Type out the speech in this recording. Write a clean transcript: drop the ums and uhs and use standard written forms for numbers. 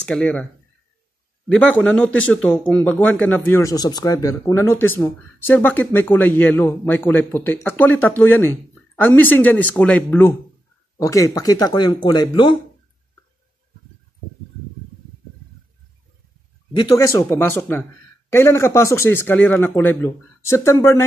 Eskalera. Di ba kung na-notice ito, kung baguhan ka na viewers o subscriber, kung na-notice mo, sir, bakit may kulay yellow, may kulay puti? Actually, tatlo yan eh. Ang missing dyan is kulay blue. Okay, pakita ko yung kulay blue. Dito guys, oh, pumasok na. Kailan nakapasok si eskalera na kulay blue? September